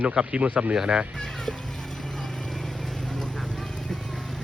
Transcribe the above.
น้องครับที่เมืองซำเหนือนะ